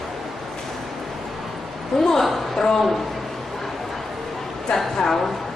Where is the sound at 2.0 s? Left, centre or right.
Centre.